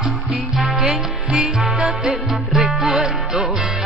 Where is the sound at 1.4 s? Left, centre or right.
Centre.